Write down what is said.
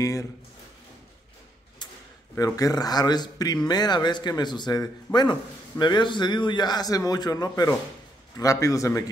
Pero qué raro, es primera vez que me sucede. Bueno, me había sucedido ya hace mucho, ¿no? Pero rápido se me quitó.